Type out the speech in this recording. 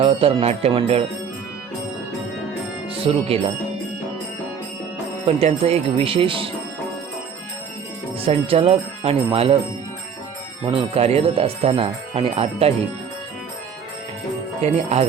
दशावतार नाट्यमंडळ सुरू केला. पण त्यांचं एक विशेष संचालक आणि मालक म्हणून कार्यरत असताना आणि आत्ताही त्यांनी.